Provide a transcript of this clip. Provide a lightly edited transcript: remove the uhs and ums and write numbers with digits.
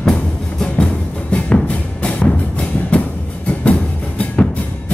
(no speech)